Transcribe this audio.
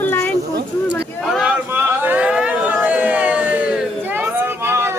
Line প্রচুর। জয় শ্রী।